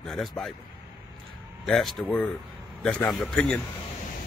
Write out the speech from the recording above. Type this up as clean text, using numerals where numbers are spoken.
Now that's Bible. That's the word. That's not an opinion.